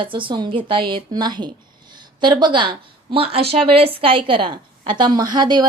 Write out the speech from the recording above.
सोंग घेता येत नाही. तर बघा, मग अशा वेळेस काय करा, आता महादेवा.